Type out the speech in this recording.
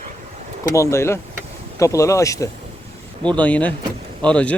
Kumandayla kapıları açtı. Buradan yine aracı.